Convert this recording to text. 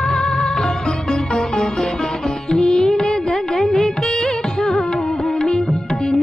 नील गगन की छाँव में। दिन।